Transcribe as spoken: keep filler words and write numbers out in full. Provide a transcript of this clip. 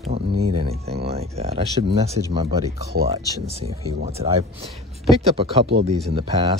Don't need anything like that. I should message my buddy Clutch and see if he wants it. I've picked up a couple of these in the past.